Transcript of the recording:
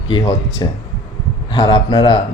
কি হচ্ছে। আর আপনারা।